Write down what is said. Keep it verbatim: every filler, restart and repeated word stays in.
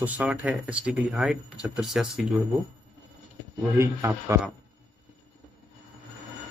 सौ साठ है एस टी के लिए हाइट, पचहत्तर से अस्सी जो है वो वही आपका।